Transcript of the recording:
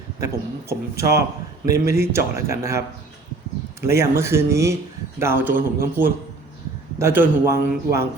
แต่ผมชอบเน้นไปที่เจาะแล้วกันนะครับ และอย่างเมื่อคืนนี้ดาวโจนส์ผมต้องพูด ดาวโจนส์ผมวาง